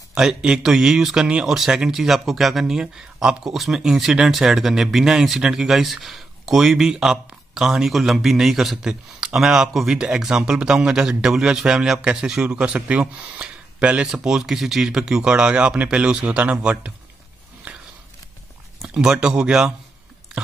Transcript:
एक तो ये यूज़ करनी है और सेकंड चीज़ आपको क्या करनी है, आपको उसमें इंसिडेंट्स ऐड करनी है। बिना इंसिडेंट के गाइस कोई भी आप कहानी को लंबी नहीं कर सकते। अब मैं आपको विद एग्जांपल बताऊंगा, जैसे WH family आप कैसे शुरू कर सकते हो। पहले सपोज किसी चीज़ पे क्यू कार्ड आ गया, आपने पहले उसे बताना what, what हो गया।